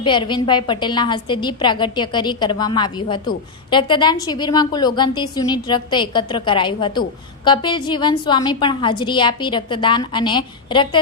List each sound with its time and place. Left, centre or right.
0.0 s a woman's voice: centre